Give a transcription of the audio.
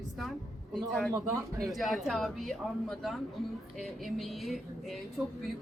Yüzden Bunu anmadan, evet. Necati abiyi anmadan onun emeği çok büyük.